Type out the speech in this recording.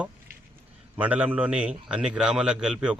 మండలంలోని అన్ని గ్రామాలకు కలిపి ఒక